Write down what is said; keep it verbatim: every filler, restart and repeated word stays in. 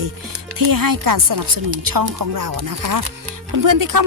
ที่ให้การสนับสนุนช่องของเรานะคะ เพื่อนๆที่เข้า